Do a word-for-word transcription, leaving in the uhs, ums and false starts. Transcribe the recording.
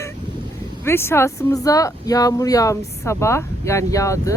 Ve şansımıza yağmur yağmış sabah. Yani yağdı.